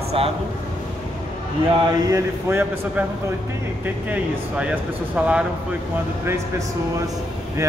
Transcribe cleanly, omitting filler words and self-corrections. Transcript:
Passado. E aí ele foi e a pessoa perguntou: o que é isso? Aí as pessoas falaram: foi quando três pessoas vieram.